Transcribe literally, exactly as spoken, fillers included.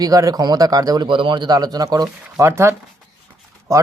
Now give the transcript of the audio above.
স্পিকারের ক্ষমতা, কার্যাবলী, পদমর্যাদা আলোচনা করো। অর্থাৎ।